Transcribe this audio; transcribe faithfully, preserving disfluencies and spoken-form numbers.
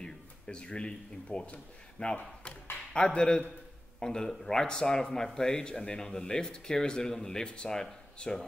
Is really important. Now, I did it on the right side of my page and then on the left. Keris did it on the left side. So.